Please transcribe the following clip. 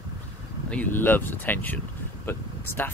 And he loves attention, but